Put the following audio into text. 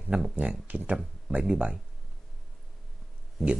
Năm 1977. Những.